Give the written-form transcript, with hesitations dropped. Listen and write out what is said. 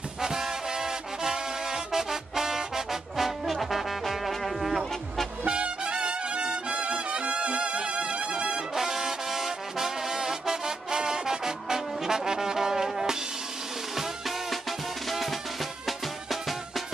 (no speech)